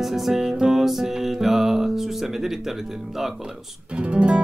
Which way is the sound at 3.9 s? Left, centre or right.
Right.